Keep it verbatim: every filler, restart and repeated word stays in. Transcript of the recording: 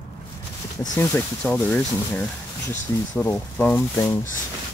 It seems like that's all there is in here. It's just these little foam things.